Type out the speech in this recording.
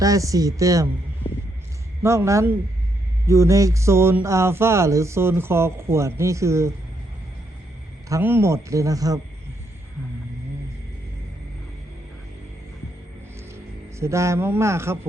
ได้ 4 แต้ม นอกนั้นอยู่ในโซนอัลฟาหรือโซนคอขวดนี่คือ ทั้งหมดเลยนะครับ เสียดายมาก ๆ ครับผม